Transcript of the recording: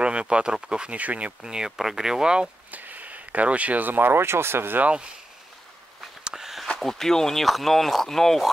Кроме патрубков ничего не прогревал. Короче, я заморочился, взял, купил у них ноу-хау.